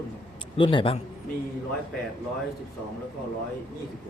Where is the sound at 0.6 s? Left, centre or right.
Left.